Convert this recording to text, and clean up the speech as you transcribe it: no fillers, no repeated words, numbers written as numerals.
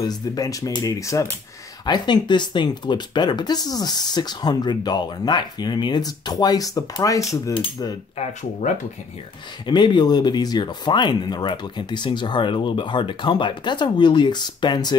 Is the Benchmade 87. I think this thing flips better, but this is a $600 knife. You know what I mean? It's twice the price of the actual Replicant here. It may be a little bit easier to find than the Replicant. These things are a little bit hard to come by, but that's a really expensive